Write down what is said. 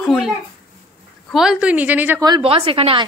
খুল, খোল, তুই নিজে নিজে খোল, বস এখানে আয়।